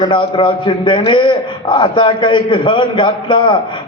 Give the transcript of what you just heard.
एकनाथराव शिंदेने असा काही ग्रहण घातला.